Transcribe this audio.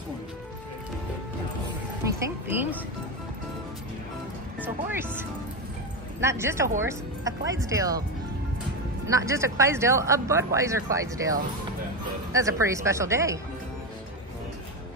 What do you think, Beans? It's a horse. Not just a horse, a Clydesdale. Not just a Clydesdale, a Budweiser Clydesdale. That's a pretty special day.